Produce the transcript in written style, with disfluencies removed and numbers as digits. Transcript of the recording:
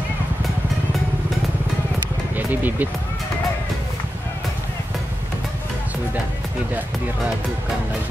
Jadi bibit sudah tidak diragukan lagi.